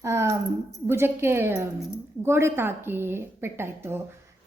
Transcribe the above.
ಭುಜಕ್ಕೆ ಗೋಡೆ ತಾಕಿ ಪೆಟ್ಟಾಯಿತು.